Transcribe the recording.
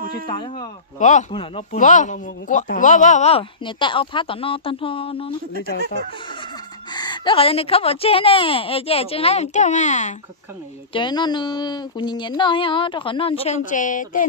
Wow, wow, wow, wow, nè tại ao phá tao nó tan ho nó. Đó gọi là này khóc vào trên nè, ê chị trên ngay cho mà. Trời nó nè, cũng nhìn nhìn nó hả, cho khỏi non trên chè tên.